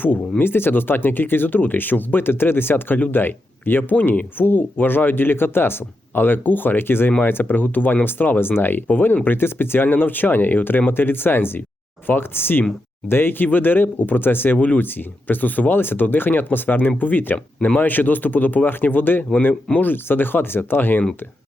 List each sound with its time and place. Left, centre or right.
0.0 s speech: left